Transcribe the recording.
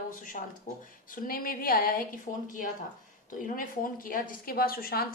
वो सुशांत को सुनने में भी आया है कि फोन किया था, तो इन्होंने फोन किया, जिसके बाद सुशांत।